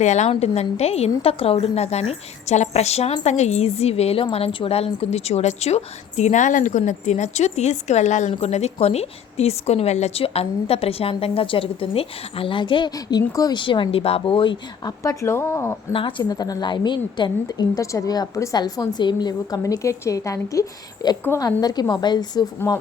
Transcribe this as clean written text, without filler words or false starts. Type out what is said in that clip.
ఎలా ఉంటుందంటే ఎంత క్రౌడ్ ఉన్నా కానీ చాలా ప్రశాంతంగా ఈజీ వేలో మనం చూడాలనుకుంది చూడొచ్చు, తినాలనుకున్నది తినచ్చు, తీసుకువెళ్ళాలనుకున్నది కొని తీసుకొని వెళ్ళొచ్చు. అంత ప్రశాంతంగా జరుగుతుంది. అలాగే ఇంకో విషయం అండి బాబోయ్, అప్పట్లో నా చిన్నతనంలో, I mean 10th inter చదివేటప్పుడు సెల్ ఫోన్స్ ఏం లేవు. కమ్యూనికేట్ చేయడానికి ఎక్కువ అందరికీ మొబైల్స్.